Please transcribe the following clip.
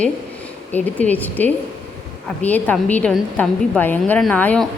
எடுத்து வச்சுட்டு அப்படியே தம்பிகிட்ட வந்து, தம்பி பயங்கர நாயம்.